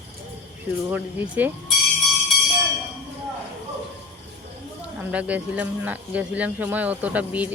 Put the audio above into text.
শুরু করে দিছে। আমরা গেছিলাম না, গেছিলাম সময় অতটা ভিড়।